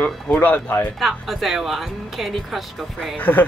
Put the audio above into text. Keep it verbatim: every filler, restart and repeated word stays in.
好多人睇。得，我淨係玩 Candy Crush 個 friend。